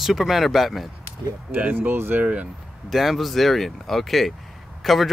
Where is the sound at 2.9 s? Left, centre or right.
Centre.